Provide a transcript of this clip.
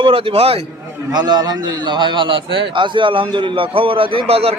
খবর আদি ভাই? ভালো আলহামদুলিল্লাহ ভাই, ভালো আছে। আছি আলহামদুলিল্লাহ। খবর আদি বাজার।